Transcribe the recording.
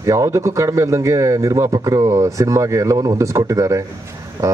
ಯಾವುದಕ್ಕೂ ಕಡಿಮೆ ಇಲ್ದಂಗೆ ನಿರ್ಮಾಪಕರು ಸಿನಿಮಾಗೆ ಎಲ್ಲವನ್ನು ಹೊಂದಿಸ್ಕೊಟ್ಟಿದ್ದಾರೆ.